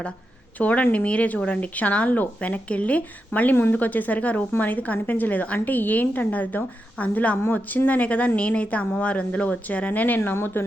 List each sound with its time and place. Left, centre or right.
0.6 s a woman's voice: left